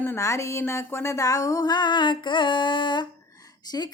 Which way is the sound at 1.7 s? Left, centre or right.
Left.